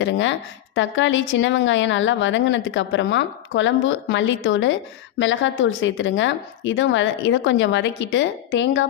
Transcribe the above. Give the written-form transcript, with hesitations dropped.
தக்காளி சின்ன வெங்காயம் நல்லா வதங்கினதுக்கு அப்புறமா குழம்பு மல்லித்தூள் மிளகாத்தூள் சேர்த்துடுங்க. இதை கொஞ்சம் வதக்கிட்டு தேங்காய்.